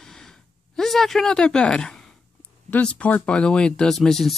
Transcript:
This is actually not that bad. This part, by the way, it does missing